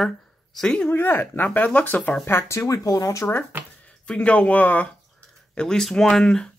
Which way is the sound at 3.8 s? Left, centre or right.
Left.